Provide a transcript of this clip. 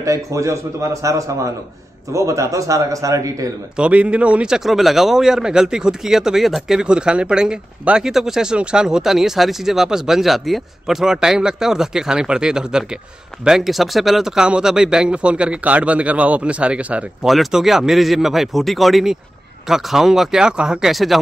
Tank हो जाए, उसमें तुम्हारा सारा सामान हो, तो वो बताता हूँ सारा का सारा डिटेल में। तो अभी इन दिनों उन्हीं चक्करों में लगा हुआ हूँ यार मैं, गलती खुद की है तो भैया धक्के भी खुद खाने पड़ेंगे। बाकी तो कुछ ऐसा नुकसान होता नहीं है, सारी चीज़ें वापस बन जाती है, पर थोड़ा टाइम लगता है और धक्के खाने पड़ते हैं इधर उधर के। बैंक के सबसे पहले तो काम होता है भाई, बैंक में फ़ोन करके कार्ड बंद करवाओ अपने सारे के सारे। वॉलेट तो गया मेरी जेब में भाई, फूटी कौड़ी नहीं, खाऊंगा क्या, कहाँ कैसे जाऊँ।